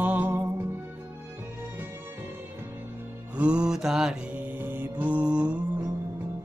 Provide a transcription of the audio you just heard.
二人分。